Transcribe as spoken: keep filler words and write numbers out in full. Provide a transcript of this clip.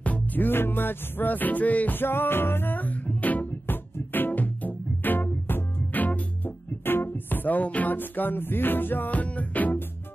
Too much frustration. So much confusion.